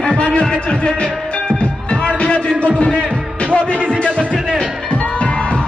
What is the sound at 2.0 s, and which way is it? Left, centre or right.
Music, left.